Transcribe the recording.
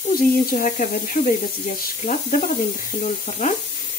وزينته هكا بهاد الحبيبات ديال الشكلاط. دابا غادي ندخلو للفران.